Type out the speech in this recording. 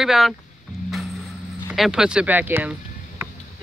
Rebound and puts it back in.